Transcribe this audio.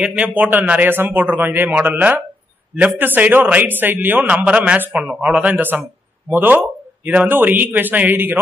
ஏற்கனவே போட்ட நிறைய சம் போட்டிருக்கோம் இதே மாடல்ல. லெஃப்ட் சைடும் ரைட் சைட்லயும் நம்பரை மேட்ச் பண்ணும், அவ்வளவுதான் இந்த சம். மொதல் இதை வந்து ஒரு ஈக்குவேஷனா எழுதிக்கிறோம்.